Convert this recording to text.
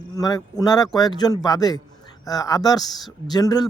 মানে ওনারা কয়েকজন বাদে আদার্স জেনারেল।